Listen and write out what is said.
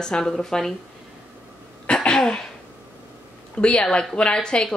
Sound a little funny. But yeah, like when I take